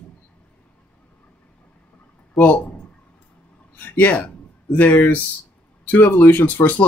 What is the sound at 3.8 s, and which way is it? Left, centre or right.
Speech, left.